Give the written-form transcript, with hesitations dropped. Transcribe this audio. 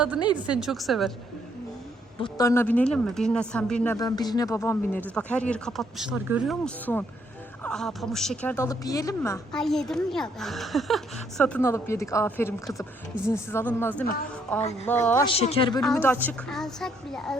Adı neydi? Seni çok sever. Botlarına binelim mi? Birine sen, birine ben, birine babam bineriz. Bak her yeri kapatmışlar, görüyor musun? Aa, pamuk şeker de alıp yiyelim mi? Ay yedim ya ben. Satın alıp yedik. Aferin kızım. İzinsiz alınmaz değil mi? Allah, şeker bölümü de açık. Alsak bile.